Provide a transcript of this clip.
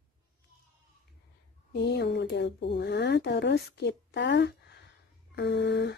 Ini yang model bunga. Terus kita